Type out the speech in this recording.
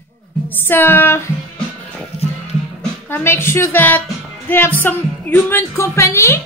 So I make sure that they have some human company.